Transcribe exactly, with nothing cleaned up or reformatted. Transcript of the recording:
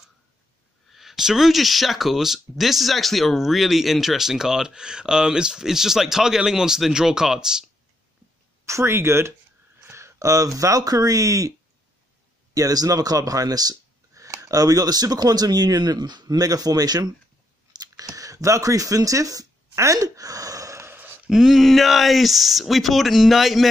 Sarooj's Shackles. This is actually a really interesting card. Um, it's, it's just like target a link monster, then draw cards. Pretty good. Uh, Valkyrie. Yeah, there's another card behind this. Uh, we got the Super Quantum Union Mega Formation. Valkyrie Funtif. And nice! We pulled Nightmare.